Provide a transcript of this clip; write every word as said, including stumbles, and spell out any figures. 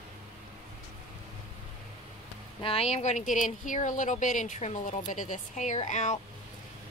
Now I am going to get in here a little bit and trim a little bit of this hair out.